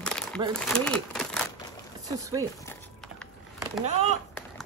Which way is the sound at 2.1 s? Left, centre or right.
Centre.